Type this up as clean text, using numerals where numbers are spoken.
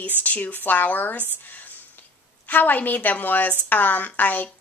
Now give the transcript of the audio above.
These two flowers. How I made them was I